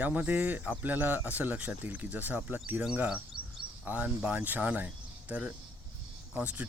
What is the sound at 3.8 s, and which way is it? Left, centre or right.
Speech, right.